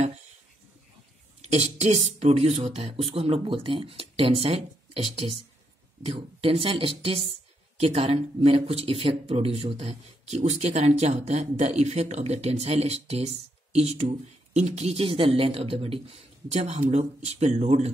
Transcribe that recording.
Stress produce होता है उसको हम लोग बोलते हैं टेंसाइल स्ट्रेस। देखो टेंसाइल स्ट्रेस के कारण मेरा कुछ इफेक्ट प्रोड्यूस होता है कि उसके कारण क्या होता है, the effect of the tensile stress is to increases the length of the body. जब हम लोग इस पर लोड।